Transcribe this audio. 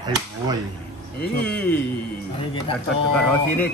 21 អី ហើយគេដាក់ គាត់រកស៊ីនេះ។